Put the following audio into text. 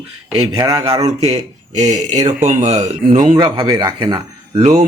এই ভেড়া গারলকে এরকম নোংরাভাবে রাখে না। লোম।